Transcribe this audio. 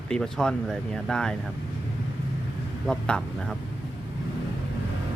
ตีปลาช่อนอะไรเงี้ยได้นะครับ รอบต่ำนะครับ